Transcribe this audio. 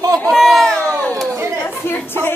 Here today.